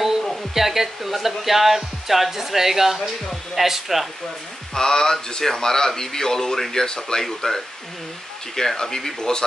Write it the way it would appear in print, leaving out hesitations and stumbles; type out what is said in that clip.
क्या क्या मतलब क्या चार्जेस रहेगा एक्स्ट्रा? हाँ, जैसे हमारा अभी भी all over India supply होता है, ठीक है, अभी भी बहुत सारे।